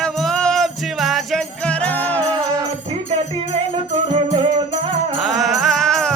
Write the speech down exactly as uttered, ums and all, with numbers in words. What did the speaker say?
ఓం శివ శంకర. చీకటి వెలుతురులోన. ఆ.